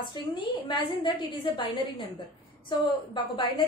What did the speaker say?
String ని imagine that it is a binary number. So ఒక binary.